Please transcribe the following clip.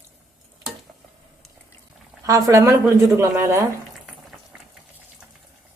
Half lemon புளிஞ்சு விட்டுக்கலாம் மேலே.